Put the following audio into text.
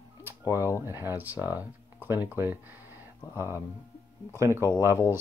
oil. It has clinical levels.